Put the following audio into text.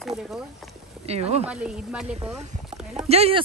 सोधेको। ए हो। मैले हिटमा लिएको होइन। जे।